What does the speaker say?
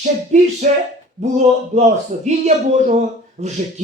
Ще більше було благословіння Божого в житті.